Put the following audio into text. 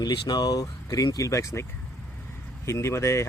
English नाव green किलबॅक snake, हिंदीमध्ये.